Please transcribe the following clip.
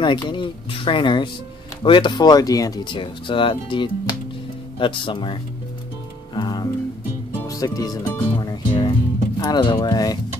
Like any trainers. Oh, we got the full art Diancie too, so that's somewhere. We'll stick these in the corner here, out of the way.